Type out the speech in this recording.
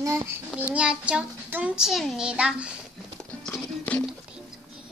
미니어처 뚱치입니다.